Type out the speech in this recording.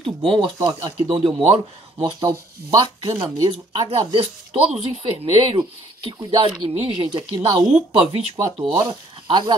Bom o hospital aqui de onde eu moro, um hospital bacana mesmo. Agradeço todos os enfermeiros que cuidaram de mim, gente, aqui na UPA 24 horas.